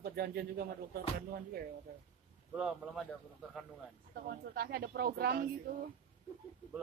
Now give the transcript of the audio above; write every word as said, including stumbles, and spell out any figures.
Perjanjian juga sama dokter kandungan juga ya? Belum, belum ada dokter kandungan. Atau konsultasi, ada program gitu? Belum.